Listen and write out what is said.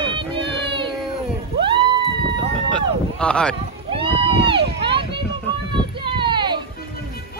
Hi. Happy Memorial Day!